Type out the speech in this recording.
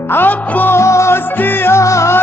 عباس.